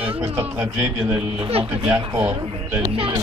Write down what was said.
Questa tragedia del Monte Bianco del